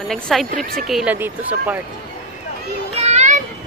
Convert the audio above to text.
Nag-side trip si Kayla dito sa park.